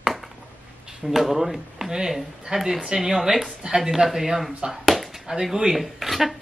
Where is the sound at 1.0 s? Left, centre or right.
Centre.